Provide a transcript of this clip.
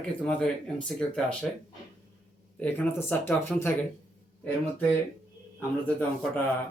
কি তোমাদের এমসিকিউতে আসে। এখানে তো চারটে অপশন থাকে, এর মধ্যে আমরা যদি অঙ্কটা